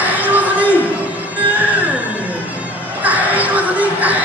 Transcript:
របស់សានីកែរបស់សានីកែ។